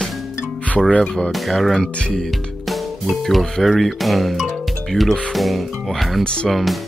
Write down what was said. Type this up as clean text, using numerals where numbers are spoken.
forever guaranteed with your very own beautiful or handsome.